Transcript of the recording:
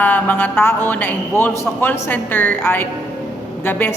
Mga tao na involved sa call center ay gabi.